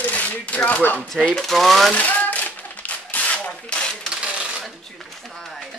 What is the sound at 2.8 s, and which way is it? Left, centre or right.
Rub, left.